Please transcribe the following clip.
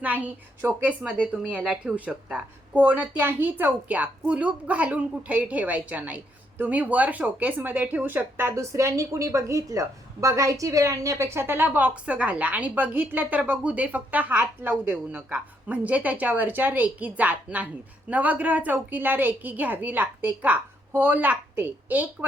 नाही. शोकेसमध्ये तुम्ही याला ठेवू शकता. कोणत्याही चौक्या कुलूप घालून कुठेही ठेवायच्या नाही. तुम्ही वर शोकेसमध्ये ठेवू शकता. दुसऱ्यांनी कुणी बघितलं, बघायची वेळ आणण्यापेक्षा त्याला बॉक्स घाला आणि बघितलं तर बघू दे, फक्त हात लावू देऊ नका, म्हणजे त्याच्यावरच्या रेकी जात नाही. नवग्रह चौकीला रेकी घ्यावी लागते का? हो, लागते. एक.